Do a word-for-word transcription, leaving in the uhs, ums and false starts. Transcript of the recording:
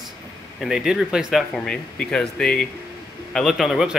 And they did replace that for me because they, I looked on their website.